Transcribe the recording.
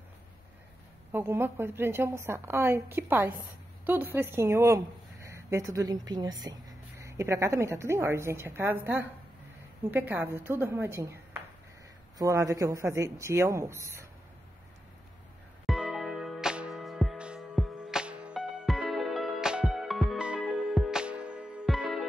Alguma coisa pra gente almoçar. Ai, que paz. Tudo fresquinho, eu amo ver tudo limpinho assim. E pra cá também tá tudo em ordem, gente. A casa tá impecável, tudo arrumadinho. Vou lá ver o que eu vou fazer de almoço.